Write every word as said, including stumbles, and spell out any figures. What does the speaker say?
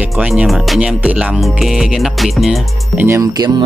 Quá anh em ạ. Anh em tự làm cái cái nắp vịt nha. Anh em kiếm.